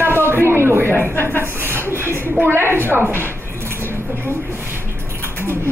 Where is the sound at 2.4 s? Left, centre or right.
Right.